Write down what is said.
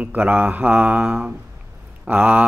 กราหา